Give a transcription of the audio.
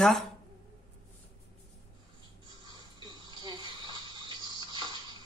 Okay.